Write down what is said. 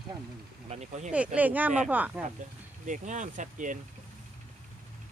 บัดนี้พอเฮง เลขงามบ่พ่อ ครับ เลขงามชัดเจน